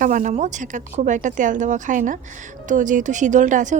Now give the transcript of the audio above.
বানাবো। ছ্যাঁকা খুব একটা তেল দেওয়া খায় না, তো যেহেতু শীতলটা আছে।